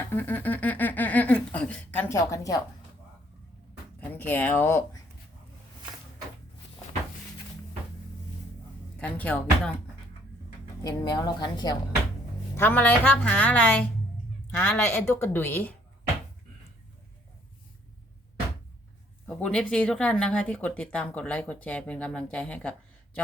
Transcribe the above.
คันแขวคันแขว คันแขว คันแขวพี่น้อง เห็นแมวแล้วคันแขว ทำอะไรครับหาอะไร หาอะไรไอ้ตุ๊กกระดุย ขอบคุณ FC ทุกท่านนะคะ ที่กดติดตามกดไลค์กดแชร์เป็นกำลังใจให้กับ